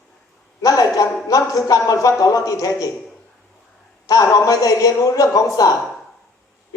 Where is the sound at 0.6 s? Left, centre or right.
Left.